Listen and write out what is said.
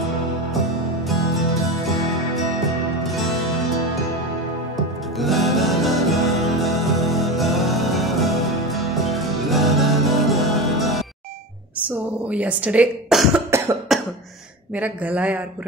So yesterday मेरा गला यार पूरा।